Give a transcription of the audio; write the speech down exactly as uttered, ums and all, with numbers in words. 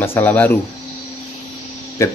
Masalah baru.